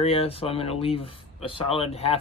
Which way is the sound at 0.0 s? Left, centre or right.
Centre.